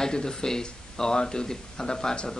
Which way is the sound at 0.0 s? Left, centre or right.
Left.